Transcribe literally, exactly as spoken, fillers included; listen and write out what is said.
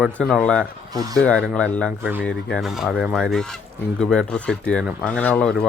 ബേഡ്സിനുള്ള food കാര്യങ്ങളെല്ലാം ക്രമീകരിക്കാനും അതേമാതിരി ഇൻക്യുബേറ്റർ സെറ്റ് ചെയ്യാനും അങ്ങനെയുള്ള ഒരുപാട്.